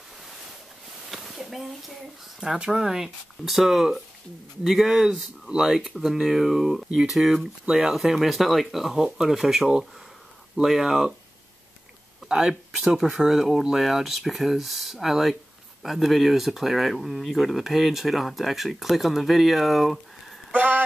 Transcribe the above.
Get manicures. That's right. So, do you guys like the new YouTube layout thing? I mean, it's not like a whole unofficial layout. I still prefer the old layout just because I like the videos to play right when you go to the page, so you don't have to actually click on the video.